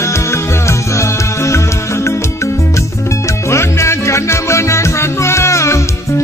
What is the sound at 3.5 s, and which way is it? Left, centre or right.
Music, left.